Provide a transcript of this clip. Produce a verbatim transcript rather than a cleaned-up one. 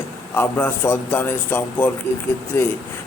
আপনার সন্তানের সম্পর্কের ক্ষেত্রে।